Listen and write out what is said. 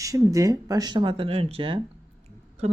Şimdi başlamadan önce.